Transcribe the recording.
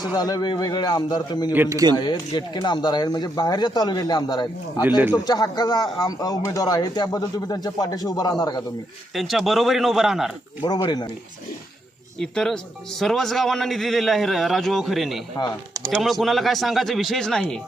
झालं, वेगवेगळे आमदार तुम्ही निवडून दिले आहेत, गेटकेन आमदार आहेत, म्हणजे बाहेरच्या तालुक्यातले आमदार आहेत. आता हे तुमच्या हक्काचा उमेदवार आहे, त्याबद्दल तुम्ही त्यांच्या पाठीशी उभं राहणार का तुम्ही? त्यांच्या बरोबरीनं उभं राहणार. बरोबर आहे ना? इतर सर्वच गावांना निधी दिलेला आहे राजूभाऊ खरेने. त्यामुळे कुणाला काय सांगायचा विषयच नाही.